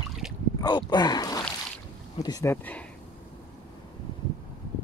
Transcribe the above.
Oh, what is that?